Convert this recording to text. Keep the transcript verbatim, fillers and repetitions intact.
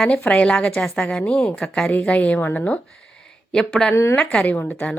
కానీ ఫ్రై లాగా చేస్తా కానీ ఇంకా కర్రీగా ఏం వండను. ఎప్పుడన్నా కర్రీ వండుతాను.